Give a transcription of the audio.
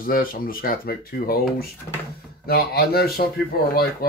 This, I'm just gonna have to make two holes. Now, I know some people are like, well,